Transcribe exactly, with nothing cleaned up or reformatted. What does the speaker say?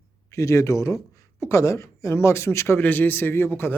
Geriye doğru. Bu kadar. Yani maksimum çıkabileceği seviye bu kadar.